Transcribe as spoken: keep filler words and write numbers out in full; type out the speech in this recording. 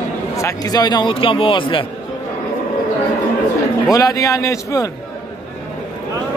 Sakkiz oydan o'tgan bo'g'ozlar. Bo'ladigan nechi pul?